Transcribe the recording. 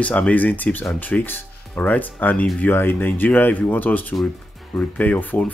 These amazing tips and tricks. All right, and if you are in Nigeria, if you want us to repair your phone.